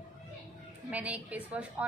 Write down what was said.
मैंने एक face wash और।